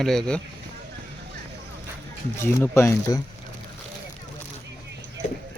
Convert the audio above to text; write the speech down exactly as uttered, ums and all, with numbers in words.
లేదు. Jean pant.